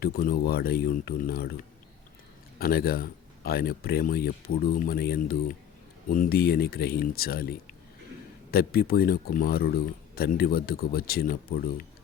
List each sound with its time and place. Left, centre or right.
0.0 s speech: left
2.6 s speech: left